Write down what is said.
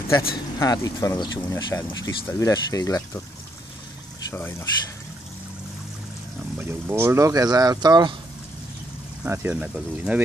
Hát itt van az a csúnyaság, most tiszta üresség lett ott. Sajnos nem vagyok boldog ezáltal. Hát jönnek az új növények.